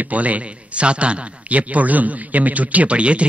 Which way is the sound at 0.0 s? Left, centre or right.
Right.